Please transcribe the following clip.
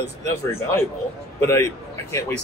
That was very valuable, but I can't waste.